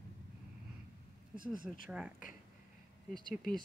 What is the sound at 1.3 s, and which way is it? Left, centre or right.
Speech, right.